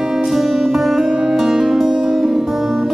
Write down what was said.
(no speech)